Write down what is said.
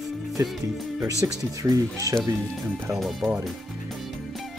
50 or 63 Chevy Impala body.